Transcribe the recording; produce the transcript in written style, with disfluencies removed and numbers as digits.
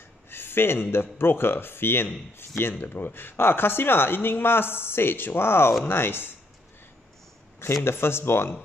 Finn the Broker. Finn the Broker. Ah, Kasima, Enigma Sage. Wow, nice. Claim the Firstborn.